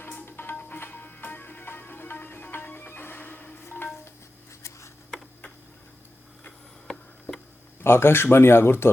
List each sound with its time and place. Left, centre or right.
0.0 s music: left
6.8 s a sound: centre
7.8 s speech: left